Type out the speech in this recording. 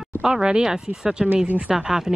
Already, I see such amazing stuff happening.